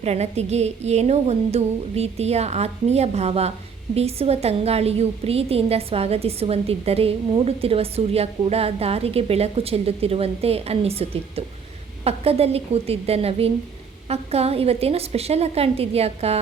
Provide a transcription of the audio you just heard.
ಪ್ರಣತಿಗೆ ಏನೋ ಒಂದು ರೀತಿಯ ಆತ್ಮೀಯ ಭಾವ. ಬೀಸುವ ತಂಗಾಳಿಯು ಪ್ರೀತಿಯಿಂದ ಸ್ವಾಗತಿಸುವಂತಿದ್ದರೆ ಮೂಡುತ್ತಿರುವ ಸೂರ್ಯ ಕೂಡ ದಾರಿಗೆ ಬೆಳಕು ಚೆಲ್ಲುತ್ತಿರುವಂತೆ ಅನ್ನಿಸುತ್ತಿತ್ತು. ಪಕ್ಕದಲ್ಲಿ ಕೂತಿದ್ದ ನವೀನ್, ಅಕ್ಕ ಇವತ್ತೇನೋ ಸ್ಪೆಷಲಾಗಿ ಕಾಣ್ತಿದ್ಯಾ ಅಕ್ಕ.